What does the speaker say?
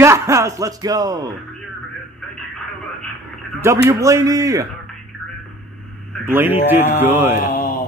Yes, let's go. W Blaney! Blaney did good.